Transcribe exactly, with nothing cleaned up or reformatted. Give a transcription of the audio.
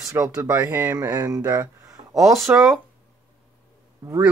Sculpted by him, and uh, also really.